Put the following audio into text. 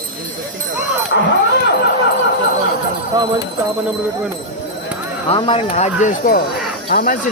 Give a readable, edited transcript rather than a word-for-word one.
మరి అది చేసుకో. ఆ మనిషి.